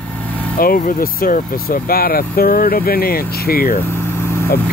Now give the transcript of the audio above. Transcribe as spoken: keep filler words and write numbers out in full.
over the surface, about a third of an inch here of